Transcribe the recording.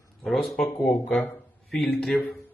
Розпаковка фільтрів.